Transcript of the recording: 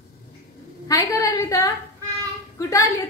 हाय कर अर्विता. कुठं आली?